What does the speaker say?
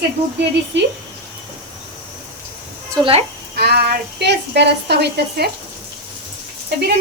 দুধ দিয়ে দিছি চুলায়, আর পেস্ট বেরেস্তা হইতেছে। বিরিয়ানি।